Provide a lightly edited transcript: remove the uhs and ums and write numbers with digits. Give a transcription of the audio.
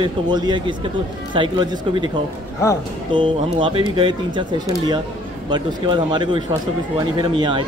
इसको बोल दिया कि इसके तो साइकोलॉजिस्ट को भी दिखाओ। हाँ। तो हम वहाँ पे भी गए, 3-4 सेशन लिया, बट उसके बाद हमारे को विश्वास तो कुछ हुआ नहीं, फिर हम यहाँ आए।